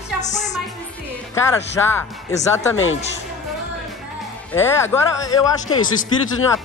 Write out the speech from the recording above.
Já foi mais festeiro. Cara, já, exatamente. É, agora eu acho que é isso. O espírito de Natal.